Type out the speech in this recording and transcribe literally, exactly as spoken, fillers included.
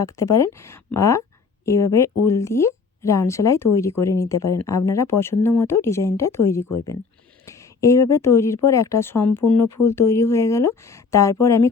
রাখতে পারেন বা এভাবে উল দিয়ে রান সেলাই তৈরি করে নিতে পারেন। আপনারা পছন্দ মতো ডিজাইনটা তৈরি করবেন। এইভাবে তৈরির পর একটা সম্পূর্ণ ফুল তৈরি হয়ে গেল। তারপর আমি।